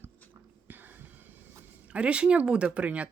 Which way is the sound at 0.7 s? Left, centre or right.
Right.